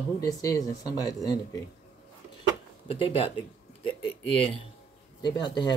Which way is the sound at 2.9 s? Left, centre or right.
Left.